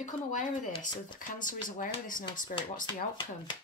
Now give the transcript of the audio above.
Become aware of this. So the Cancer is aware of this now, Spirit. What's the outcome?